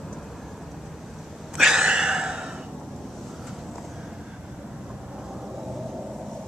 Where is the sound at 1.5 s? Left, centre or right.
Centre.